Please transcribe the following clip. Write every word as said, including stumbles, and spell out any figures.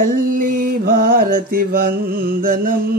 తల్లి భారతి వందనం.